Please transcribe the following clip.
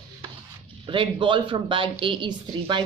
Red ball from bag A is 3 by